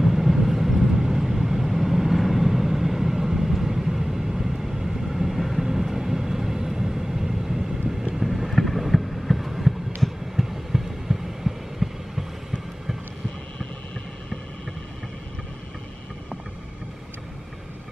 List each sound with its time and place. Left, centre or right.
0.0 s vehicle: centre
8.5 s a sound: centre
10.3 s heart sounds: centre